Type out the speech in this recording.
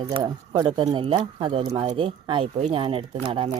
ഇത് കൊടുക്കുന്നില്ല. അതൊരുമാതിരി ആയിപ്പോയി. ഞാനെടുത്ത് നടാൻ.